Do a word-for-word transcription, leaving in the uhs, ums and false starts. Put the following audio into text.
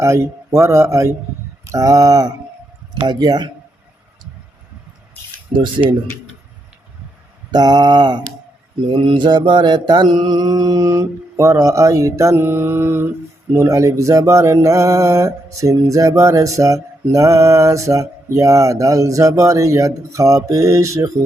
I ওয়ারা I তা তা গিয়া ধরছি তা নুন জবর তান ওয়ারা আই তান নুন আলিফ জবর না সিন জবর সা না সা ইয়া দাল জবর ইয়াদ খা পেশ।